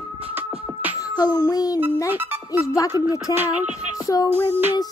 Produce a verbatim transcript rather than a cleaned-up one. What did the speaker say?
Halloween night is rocking the town. So in this.